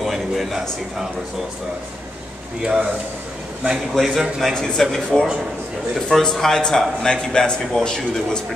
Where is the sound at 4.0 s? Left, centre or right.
Centre.